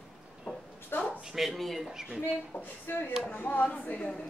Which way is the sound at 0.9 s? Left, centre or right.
Left.